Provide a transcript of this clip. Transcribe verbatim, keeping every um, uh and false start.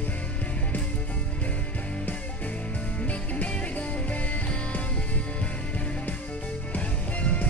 Make your merry-go-round.